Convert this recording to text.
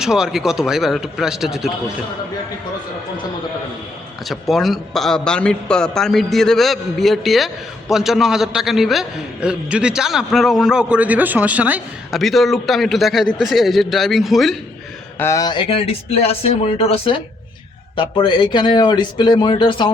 সহ আর কি কত ভাই? একটু প্রাইসটা যদি একটু বলতেন। এটা বিআরটি খরচ, এটা 55,000 টাকা নেবে। আচ্ছা, পারমিট দিয়ে দেবে বিআরটিএ, 55,000 টাকা নিবে। যদি চান আপনারা ওনারাও করে দিবে, সমস্যা নাই। আর ভিতরের লুকটা আমি একটু দেখাই দিতেছি। এই যে ড্রাইভিং হুইল, এখানে ডিসপ্লে আছে, মনিটর আছে, তারপরে এইখানে display, monitor, sound.